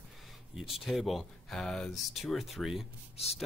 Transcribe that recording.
Each table has 2 or 3 steps.